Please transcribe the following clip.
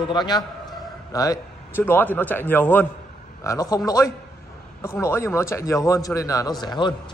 Các bác nhá. Đấy, trước đó thì nó chạy nhiều hơn, nó không lỗi nhưng mà nó chạy nhiều hơn cho nên là nó rẻ hơn.